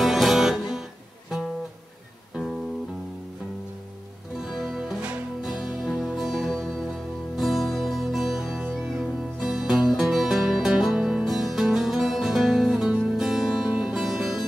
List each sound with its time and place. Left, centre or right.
0.0 s music: centre
2.3 s music: centre
4.4 s music: centre